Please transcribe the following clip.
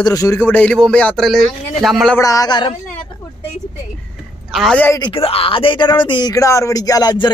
തൃശ്ശൂർക്ക് daily പോകുമ്പോ യാത്രയില് നമ്മളവിടെ ആ കാരം ആദ്യമായിട്ടാണ് നമ്മള് നീക്കണ 6 മണിക്ക് അല്ല 5:30.